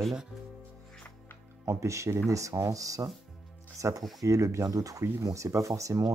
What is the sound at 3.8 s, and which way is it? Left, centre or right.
Speech, right.